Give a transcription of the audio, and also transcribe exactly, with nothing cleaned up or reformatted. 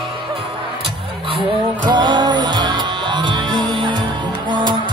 Kung ay hindi ko na.